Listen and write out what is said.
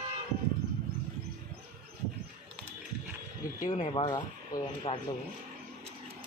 గట్టిగా ఉన్నాయి బాగా, పోయానికి రావట్లేవు.